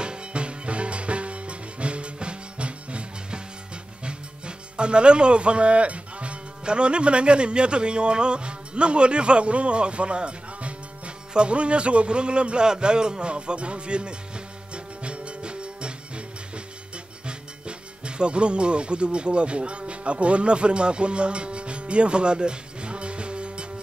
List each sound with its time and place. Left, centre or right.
0.0 s music: right
4.0 s speech: right
14.7 s music: right